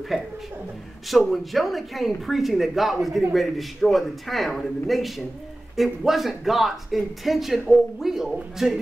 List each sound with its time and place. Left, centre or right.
0.1 s speech: centre